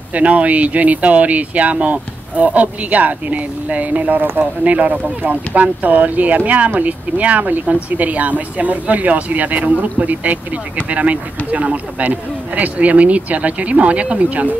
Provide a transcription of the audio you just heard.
Noi genitori siamo obbligati nei loro confronti, quanto li amiamo, li stimiamo, li consideriamo e siamo orgogliosi di avere un gruppo di tecnici che veramente funziona molto bene. Adesso diamo inizio alla cerimonia cominciando.